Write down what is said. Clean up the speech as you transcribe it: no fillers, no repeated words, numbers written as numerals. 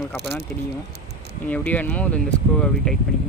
உங்களுக்கு அப்போ தான் தெரியும். நீங்கள் எப்படி வேணுமோ அது இந்த ஸ்க்ரூ அப்படி டைட் பண்ணிக்கணும்.